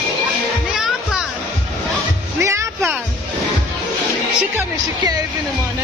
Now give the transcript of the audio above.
Ni hapa. Ni hapa. Shika nishikie hivi ni mwana.